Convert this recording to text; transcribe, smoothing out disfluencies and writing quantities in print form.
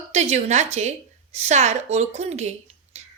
फक्त जीवनाचे सार ओळखून घे.